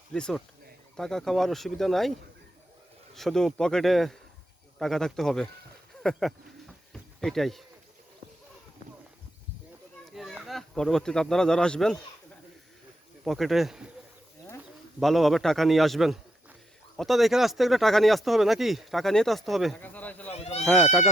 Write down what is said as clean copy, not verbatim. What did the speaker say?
Resort. টাকা খাওয়ার অসুবিধা নাই, শুধু পকেটে টাকা থাকতে হবে, এটাই। পরবর্তীতে আপনারা যারা আসবেন পকেটে ভালোভাবে টাকা নিয়ে আসবেন। অর্থাৎ এখানে আসতে গেলে টাকা নিয়ে আসতে হবে নাকি? টাকা নিয়ে তো আসতে হবে। হ্যাঁ, টাকা।